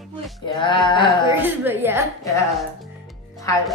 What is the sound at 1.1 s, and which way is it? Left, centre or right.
Speech, centre.